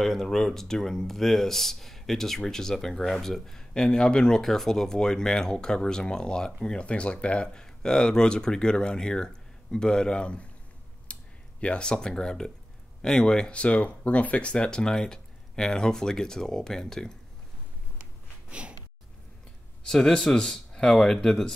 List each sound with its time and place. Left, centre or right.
0.0 s speech: centre
3.7 s speech: centre
11.1 s a sound: left
11.6 s speech: left
18.5 s a sound: right
19.9 s speech: centre